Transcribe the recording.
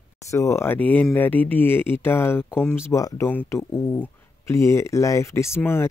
So at di end a di day, it all comes back down to who play life di smart.